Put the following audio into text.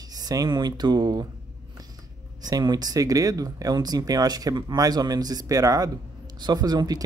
Sem muito segredo, é um desempenho, acho que é mais ou menos esperado. Só fazer um pequeno